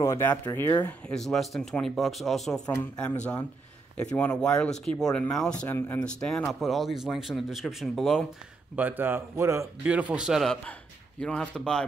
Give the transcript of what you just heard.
Adapter here is less than 20 bucks, also from Amazon. If you want a wireless keyboard and mouse and the stand, I'll put all these links in the description below. But what a beautiful setup. You don't have to buy.